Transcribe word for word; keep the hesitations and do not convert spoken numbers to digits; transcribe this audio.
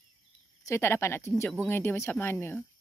So, tak dapat nak tunjuk bunga dia macam mana.